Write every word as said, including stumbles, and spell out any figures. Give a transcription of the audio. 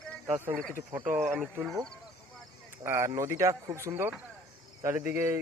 তার সঙ্গে কিছু ফটো আমি তুলবো। আর নদীটা খুব সুন্দর, চারিদিকে।